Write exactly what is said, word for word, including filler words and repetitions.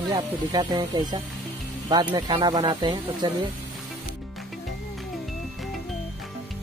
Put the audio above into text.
आपको दिखाते हैं कैसा बाद में खाना बनाते हैं। तो चलिए।